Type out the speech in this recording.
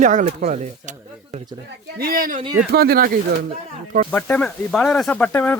ಆಗಲ್ಲ, ಎತ್ಕೊಳ್ಳಲ್ಲಿ. ಎತ್ಕೊಂತೀನಿ. ಹಾಕಿ ಇದು ಬಟ್ಟೆ ಈ ಬಾಳೆ ರಸ ಬಟ್ಟೆ ಮೇಲೆ.